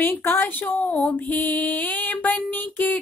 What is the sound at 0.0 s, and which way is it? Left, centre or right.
Speech, left.